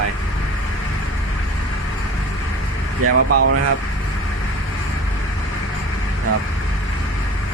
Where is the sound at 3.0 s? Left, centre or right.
Right.